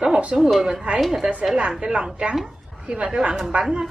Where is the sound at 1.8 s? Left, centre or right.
Right.